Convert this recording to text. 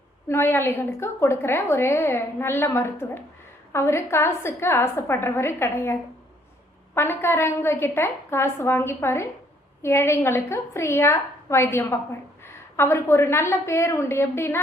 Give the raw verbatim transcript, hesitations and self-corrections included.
நோயாளிகளுக்கு கொடுக்குற ஒரு நல்ல மருத்துவர். அவர் காசுக்கு ஆசைப்படுறவர் கிடையாது. பணக்காரங்க கிட்ட காசு வாங்கிப்பார், ஏழைங்களுக்கு ஃப்ரீயாக வைத்தியம் பார்ப்பார். அவருக்கு ஒரு நல்ல பேர் உண்டு. எப்படின்னா